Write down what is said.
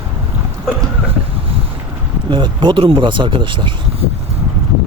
Evet, Bodrum burası arkadaşlar.